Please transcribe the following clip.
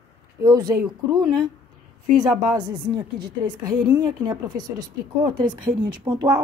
Eu usei o cru, né? Fiz a basezinha aqui de 3 carreirinhas, que nem a professora explicou, 3 carreirinhas de ponto alto.